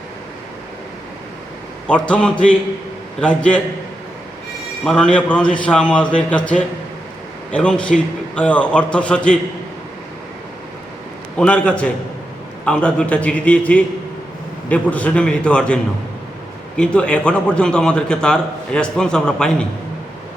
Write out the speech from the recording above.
অর্থমন্ত্রী রাজ্যের মাননীয় প্রণজিৎ সাহা মহাশয়ের কাছে এবং শিল্প অর্থ সচিব ওনার কাছে আমরা দুটা চিঠি দিয়েছি ডেপুটেশনে মিলিত হওয়ার জন্য, কিন্তু এখনও পর্যন্ত আমাদেরকে তার রেসপন্স আমরা পাইনি।